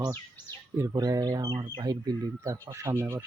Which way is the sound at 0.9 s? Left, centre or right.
Right.